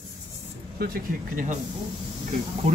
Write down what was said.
솔직히 그냥 그.